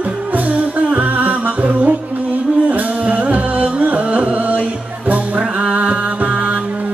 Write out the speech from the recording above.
ตามากรุก เอ่ยของรามัน